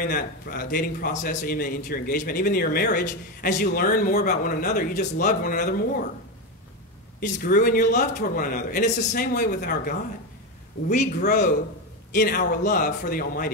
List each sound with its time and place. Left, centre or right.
0.0 s a man's voice: left
7.2 s a man's voice: left